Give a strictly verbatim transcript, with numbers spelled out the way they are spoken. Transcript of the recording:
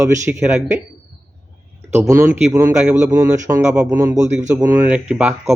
শিখে রাখবে। তো বুনন কি, বুনন কাকে বলে, বুননের সংজ্ঞা বা বুনন বলতে কি, বুননের একটি বাক্য।